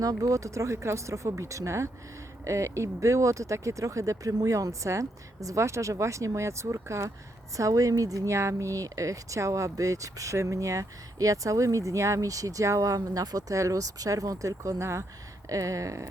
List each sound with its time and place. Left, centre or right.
0.0 s speech: right